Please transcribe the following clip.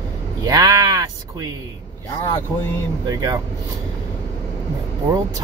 Yes, queen. Yeah, queen. There you go. World.